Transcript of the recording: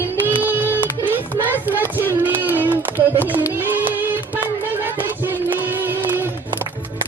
Christmas వచ్చింది, తెచ్చింది పండుగ తెచ్చింది.